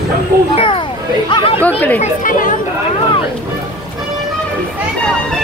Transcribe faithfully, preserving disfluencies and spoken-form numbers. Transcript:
Quickly.